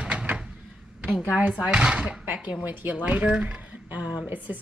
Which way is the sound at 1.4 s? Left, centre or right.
Right.